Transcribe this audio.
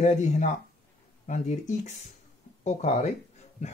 هذه هنا غندير x au carré.